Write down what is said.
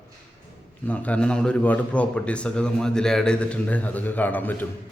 കാരണം നമ്മുടെ ഒരുപാട് പ്രോപ്പർട്ടീസൊക്കെ നമ്മൾ ഇതിൽ ആഡ് ചെയ്തിട്ടുണ്ട്, അതൊക്കെ കാണാൻ പറ്റും.